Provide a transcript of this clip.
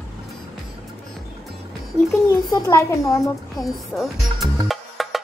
You can use it like a normal pencil.